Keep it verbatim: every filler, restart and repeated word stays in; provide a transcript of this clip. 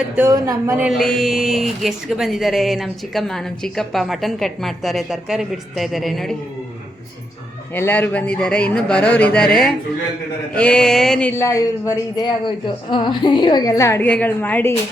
ಇವತ್ತು ನಮ್ಮನೇಲಿ ಗೆಸ್ಟ್ಗೆ ಬಂದಿದ್ದಾರೆ ನಮ್ಮ ಚಿಕ್ಕಮ್ಮ, ನಮ್ಮ ಚಿಕ್ಕಪ್ಪ. ಮಟನ್ ಕಟ್ ಮಾಡ್ತಾರೆ, ತರಕಾರಿ ಬಿಡಿಸ್ತಾ ಇದ್ದಾರೆ ನೋಡಿ. ಎಲ್ಲರೂ ಬಂದಿದ್ದಾರೆ, ಇನ್ನೂ ಬರೋರು ಇದ್ದಾರೆ. ಏನಿಲ್ಲ, ಇವ್ರು ಬರೀ ಇದೇ ಆಗೋಯ್ತು. ಇವಾಗೆಲ್ಲ ಅಡುಗೆಗಳು ಮಾಡಿ.